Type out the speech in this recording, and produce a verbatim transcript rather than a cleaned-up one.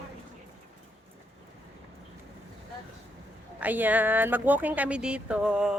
Ayan, mag-walking kami dito.